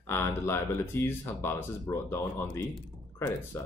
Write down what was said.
And the liabilities have balances brought down on the credit side.